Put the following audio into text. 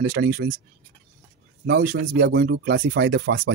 Understanding, students? Now students, we are going to classify the FASPA.